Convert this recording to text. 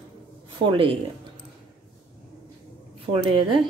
Fold ചെയ്യുക. Fold ചെയ്ത്.